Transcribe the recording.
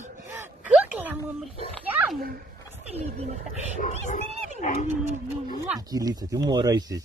Κούκλα μου, ομορφιά μου. Τι στυλίδι είναι αυτά, τι στυλίδι είναι. Η κυλίτσα, τι μωρό είσαι.